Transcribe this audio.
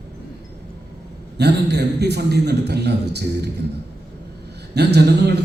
ഞാൻ എന്റെ MP ഫണ്ടിൽ നിന്ന് എടുത്തല്ല അത് ചെയ്തിരിക്കുന്നത്. ഞാൻ ജനങ്ങളുടെ